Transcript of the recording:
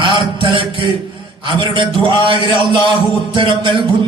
പ്രാർത്ഥനയ്ക്ക് അവരുടെ ദുആയിൽ അള്ളാഹു ഉത്തരം നൽകുന്നു.